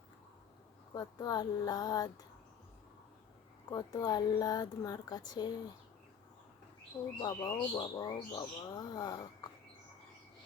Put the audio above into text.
কত আহ্লাদ, কত আহ্লাদ মার কাছে। ও বাবা, ও বাবা, ও বাবা।